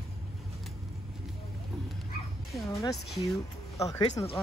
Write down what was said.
Oh, that's cute. Oh, Christmas.